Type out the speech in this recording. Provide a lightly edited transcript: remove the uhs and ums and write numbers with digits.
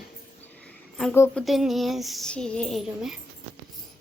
আর গপুদের নিয়ে এসেছি যে এই রুমে।